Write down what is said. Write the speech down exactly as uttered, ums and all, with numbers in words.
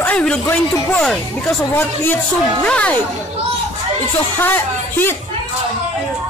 I will going to burn because of what it's so bright. It's so high heat.